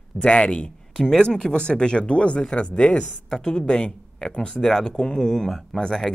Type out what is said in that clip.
Daddy. Que mesmo que você veja duas letras Ds, tá tudo bem. É considerado como uma, mas a regra